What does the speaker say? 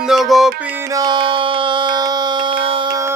Gopinath.